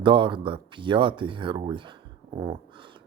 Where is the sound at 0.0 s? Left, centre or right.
Right.